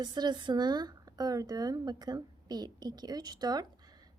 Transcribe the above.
Sırasını ördüm. Bakın 1, 2, 3, 4.